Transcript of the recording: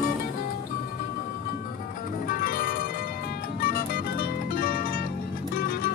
(no speech)